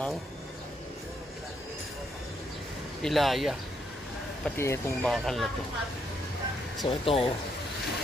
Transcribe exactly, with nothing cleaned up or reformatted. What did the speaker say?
Ilaya. Pati itong bakal na to. So ito,